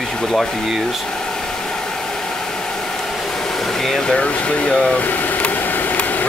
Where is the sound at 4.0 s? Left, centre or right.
Left.